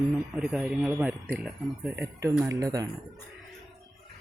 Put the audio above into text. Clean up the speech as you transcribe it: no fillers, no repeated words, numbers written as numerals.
ഒന്നും ഒരു കാര്യങ്ങളും വരത്തില്ല. നമുക്ക് ഏറ്റവും നല്ലതാണ്.